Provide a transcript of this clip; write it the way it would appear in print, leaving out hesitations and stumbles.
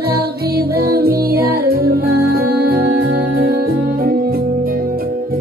Da vida a mi alma.